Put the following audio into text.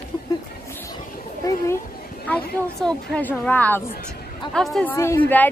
Baby, I feel so pressurized after seeing that.